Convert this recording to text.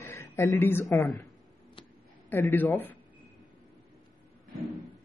LED is on, LED is off.